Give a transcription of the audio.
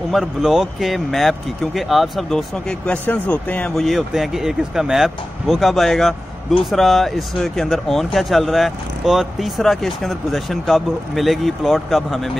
Umar block के map की, क्योंकि आप सब दोस्तों के क्वेश्चंस होते हैं वो ये होते हैं कि एक इसका मैप वो कब आएगा, दूसरा इसके अंदर ऑन क्या चल रहा है, और तीसरा कि इसके अंदर पोजीशन कब मिलेगी, प्लॉट कब हमें।